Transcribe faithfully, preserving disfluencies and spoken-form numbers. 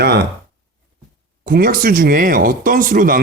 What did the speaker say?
공약수 중에 어떤 수로 나누